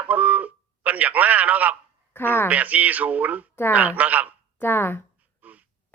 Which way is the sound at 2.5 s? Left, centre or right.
Right.